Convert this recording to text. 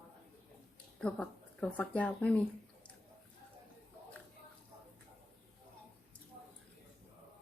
ถั่วฝักยาวไม่มี